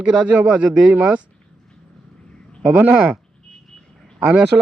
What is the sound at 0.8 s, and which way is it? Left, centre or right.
Speech, right.